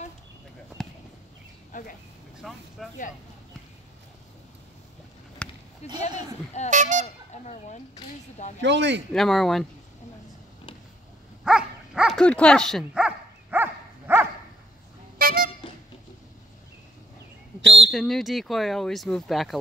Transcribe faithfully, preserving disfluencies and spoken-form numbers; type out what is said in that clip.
Like that. Okay. Like sound, that Yeah. Does he have his uh, M R, M R one? Where's the dog at? Jolie. M R one. Good question. But with a new decoy, I always move back a